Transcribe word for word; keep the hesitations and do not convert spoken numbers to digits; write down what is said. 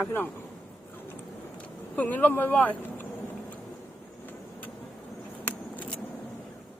พี่น้อง ถึงมีลมบ่อยๆ